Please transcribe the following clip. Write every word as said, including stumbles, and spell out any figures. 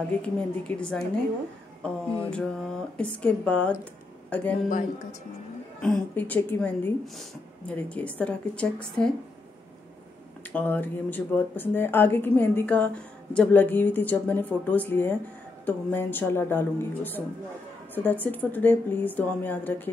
आगे की मेहंदी की डिज़ाइन है और इसके बाद अगेन पीछे की मेहंदी। ये देखिए इस तरह के चेक्स थे और ये मुझे बहुत पसंद है। आगे की मेहंदी का जब लगी हुई थी, जब मैंने फ़ोटोज़ लिए हैं तो मैं इंशाल्लाह डालूंगी वो soon. So that's it for today. Please दुआ में याद रखिए।